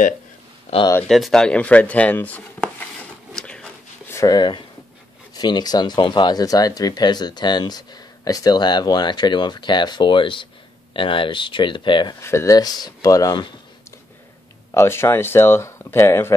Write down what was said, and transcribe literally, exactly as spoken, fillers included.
Uh, dead stock infrared tens for Phoenix Suns Foamposites. I had three pairs of the tens. I still have one. I traded one for Cav fours, and I just traded the pair for this. But um, I was trying to sell a pair of infrared.